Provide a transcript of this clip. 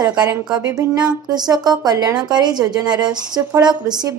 ସରକାରଙ୍କ ବିଭିନ୍ନ କୃଷକ କଲ୍ୟାଣକାରୀ ଯୋଜନାର ସୁଫଳ କୃଷି।